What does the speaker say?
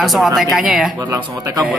Langsung OTK-nya ya. Buat langsung OTK.